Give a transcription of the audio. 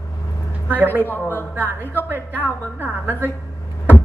ให้ไปครองเมืองด่านนี่ก็เป็นเจ้าเมืองด่านนั่นสิ